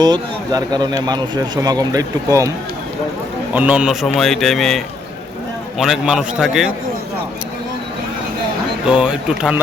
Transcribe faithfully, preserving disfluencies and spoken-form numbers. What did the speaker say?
রোদ, যার কারণে মানুষের সমাগমটা একটু কম। অন্য অন্য সময় এই টাইমে অনেক মানুষ থাকে, তো একটু ঠান্ডা।